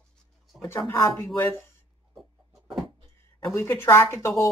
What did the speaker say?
which I'm happy with. And we could track it the whole